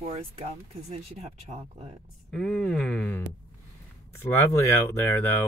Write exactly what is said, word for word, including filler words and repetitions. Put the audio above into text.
Forrest Gump, because then she'd have chocolates. Mmm. It's lovely out there, though.